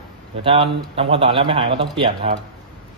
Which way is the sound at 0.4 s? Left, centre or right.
Centre.